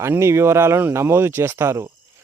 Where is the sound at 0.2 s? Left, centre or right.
Right.